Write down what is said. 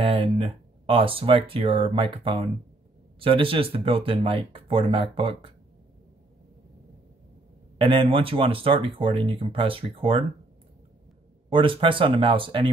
And select your microphone. So this is just the built-in mic for the MacBook. And then once you want to start recording, you can press record, or just press on the mouse.